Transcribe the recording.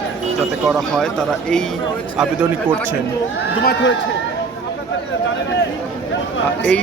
যাতে করা হয়, তারা এই আবেদনই করছেন। জমায়েত হয়েছে। এই।